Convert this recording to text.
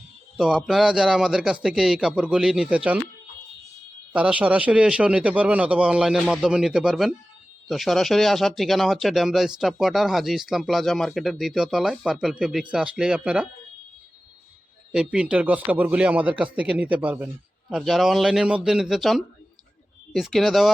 তো আপনারা যারা আমাদের কাছ থেকে এই কাপড়গুলি নিতে চান, তারা সরাসরি এসেও নিতে পারবেন অথবা অনলাইনের মাধ্যমে নিতে পারবেন। তো সরাসরি আসার ঠিকানা হচ্ছে ডেমরা স্টাফ কোয়ার্টার, হাজি ইসলাম প্লাজা মার্কেটের দ্বিতীয় তলায় পার্পেল ফেব্রিক্সে আসলেই আপনারা এই প্রিন্টের গস কাপড়গুলি আমাদের কাছ থেকে নিতে পারবেন। আর যারা অনলাইনের মধ্যে নিতে চান, স্ক্রিনে দেওয়া।